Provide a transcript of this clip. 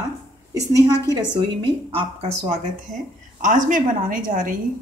स्नेहा की रसोई में आपका स्वागत है। आज मैं बनाने जा रही